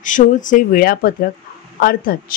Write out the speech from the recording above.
शोचे वेळापत्रक अर्थात.